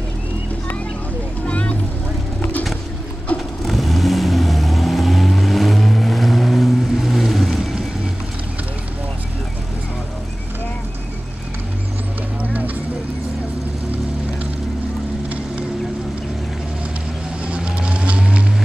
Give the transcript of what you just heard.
There's the Bosch gearbox. Yeah.